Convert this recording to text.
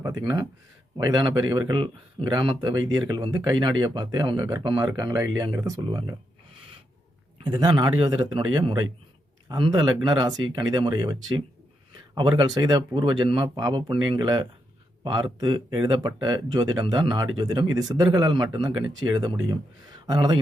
பார்த்திங்கன்னா வயதான பெரியவர்கள், கிராமத்து வைத்தியர்கள் வந்து கை நாடியை பார்த்து அவங்க கர்ப்பமாக இருக்காங்களா இல்லையாங்கிறத சொல்லுவாங்க. இதுதான் நாடி ஜோதிடத்தினுடைய முறை. அந்த லக்ன ராசி கணித முறையை வச்சு அவர்கள் செய்த பூர்வ ஜென்ம பாவ புண்ணியங்களை பார்த்து எழுதப்பட்ட ஜோதிடம் தான் நாடி ஜோதிடம். இது சித்தர்களால் மட்டும்தான் கணிச்சு எழுத முடியும். அதனால தான்.